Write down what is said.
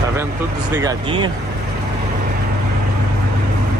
Tá vendo tudo desligadinho.